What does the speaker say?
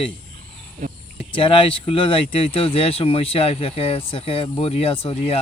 বাচ্চারা স্কুলে যাইতে হইতেও যে সমস্যা, ফেঁকে সেখে বরিয়া সরিয়া।